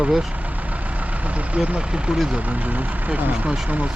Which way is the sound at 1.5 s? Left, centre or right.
Right.